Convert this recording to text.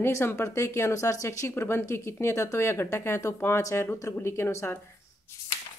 संप्रदाय के अनुसार शैक्षिक प्रबंध के कितने तत्व या घटक हैं? तो 5 है लूथर गुलिक के अनुसार।